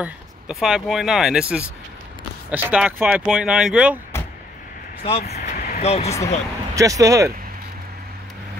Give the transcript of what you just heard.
The 5.9. This is a stock 5.9 grill? Stop. No, just the hood. Just the hood.